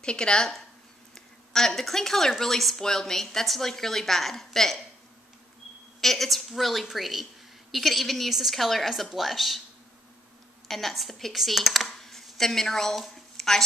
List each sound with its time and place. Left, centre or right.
0.0 s a woman's voice: centre
5.9 s a woman's voice: centre
10.7 s speech: centre
13.0 s a sound: centre